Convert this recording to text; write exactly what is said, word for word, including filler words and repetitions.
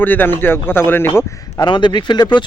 পর্যায়ে আমি কথা বলে নিব। আর আমাদের ব্রিকফিল্ডে প্রচুর।